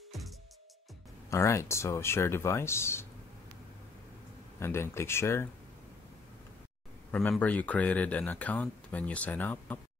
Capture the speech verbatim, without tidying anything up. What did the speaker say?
Alright, so share device, and then click share. Remember, you created an account when you sign up.